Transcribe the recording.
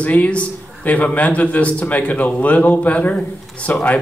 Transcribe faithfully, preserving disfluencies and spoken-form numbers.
Disease. They've amended this to make it a little better, so I.